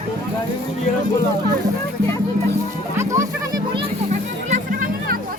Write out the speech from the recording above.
আর 10 টাকা আমি বললাম তো, কাকিমা বললো 100 টাকা।